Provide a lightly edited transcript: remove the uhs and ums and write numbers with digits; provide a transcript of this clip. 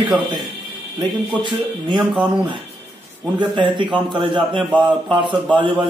करते हैं, लेकिन कुछ नियम कानून है, उनके तहत ही काम करे जाते हैं। पार्षद बाजे बाजे।